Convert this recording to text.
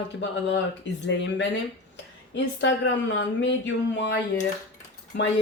Takibe alarak izleyin beni. Instagram'dan Medium Mayer.